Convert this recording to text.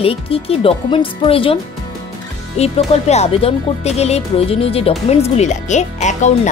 কি কি ডকুমেন্টস প্রয়োজন? এই প্রকল্পে আবেদন করতে গেলে প্রয়োজনীয় যে ডকুমেন্টসগুলি লাগে, অ্যাকাউন্ট।